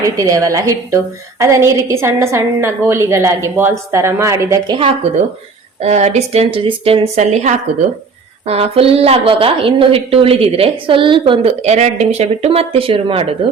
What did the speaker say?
ಇಟ್ಟಿದ್ದೇವಲ್ಲ ಹಿಟ್ಟು, ಅದನ್ನು ಈ ರೀತಿ ಸಣ್ಣ ಸಣ್ಣ ಗೋಲಿಗಳಾಗಿ ಬಾಲ್ಸ್ ತರ ಮಾಡಿ ಇದಕ್ಕೆ ಹಾಕುದು. ಡಿಸ್ಟೆನ್ಸ್ ಡಿಸ್ಟೆನ್ಸ್ ಅಲ್ಲಿ ಹಾಕುದು. ಫುಲ್ ಆಗುವಾಗ ಇನ್ನು ಹಿಟ್ಟು ಉಳಿದಿದ್ರೆ ಸ್ವಲ್ಪ ಒಂದು 2 ನಿಮಿಷ ಬಿಟ್ಟು ಮತ್ತೆ ಶುರು ಮಾಡುದು.